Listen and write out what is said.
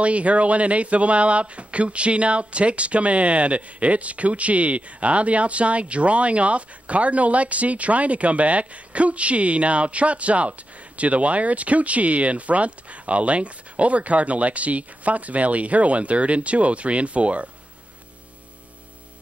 Heroine an eighth of a mile out. Coochie now takes command. It's Coochie on the outside, drawing off. Cardinal Lexi trying to come back. Coochie now trots out to the wire. It's Coochie in front, a length over Cardinal Lexi. Fox Valley Heroine third in 2:03 and 4.